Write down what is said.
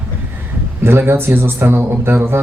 Delegacje zostaną obdarowane.